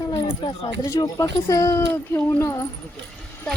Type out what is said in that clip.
प्रसाद. रे पप्पा कसं घेऊन.